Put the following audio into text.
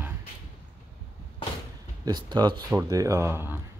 The stuff for the